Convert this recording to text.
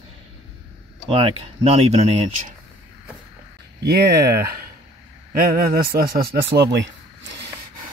Like, not even an inch. Yeah, that's lovely.